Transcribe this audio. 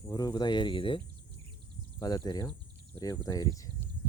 ஒரு ஊக்கு தான் ஏறிக்குது, பார்த்தா தெரியும். ஒரே ஊக்கு தான் ஏறிச்சு.